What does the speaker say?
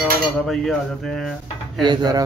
और राजा भाई, ये आ जाते हैं। ये ज़रा।